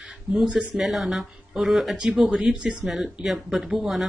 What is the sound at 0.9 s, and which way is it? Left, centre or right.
Speech, centre.